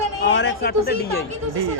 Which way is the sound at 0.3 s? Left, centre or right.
Left.